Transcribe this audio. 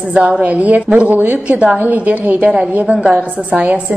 Zaur Əliyev vurğulayıb ki, dahi lider Heydər Əliyevin qayğısı sayəsində.